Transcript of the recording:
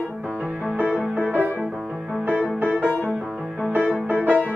(no speech)